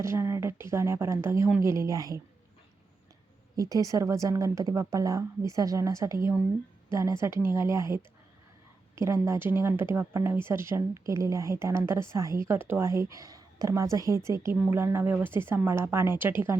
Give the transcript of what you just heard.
विसर्जनाच्या ठिकाणापर्यंत घेऊन गेलेले आहे. इथे सर्वजण गणपती बाप्पाला विसर्जनासाठी घेऊन जाण्यासाठी निघाले आहेत. किरण दाजीने गणपती बाप्पांना विसर्जन केलेले आहे. त्यानंतर साही करतो आहे. तर माझं हेच आहे की मुलांना व्यवस्थित सांभाळा पाण्याच्या ठिकाणी.